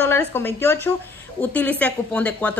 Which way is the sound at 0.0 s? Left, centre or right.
Centre.